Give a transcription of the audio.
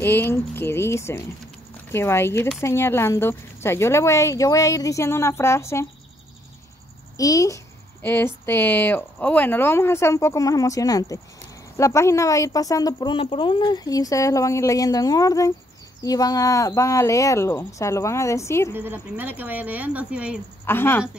En que dice que va a ir señalando, o sea, yo voy a ir diciendo una frase y o bueno, lo vamos a hacer un poco más emocionante. La página va a ir pasando por una por una y ustedes lo van a ir leyendo en orden y van a leerlo, o sea, lo van a decir. Desde la primera que vaya leyendo, así va a ir. Ajá.